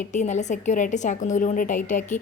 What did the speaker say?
കെട്ടി നല്ല സെക്യൂറായിട്ട് ചാക്കുനൂല് കൊണ്ട് ടൈറ്റാക്കി.